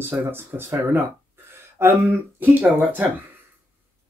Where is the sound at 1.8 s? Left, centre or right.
Right.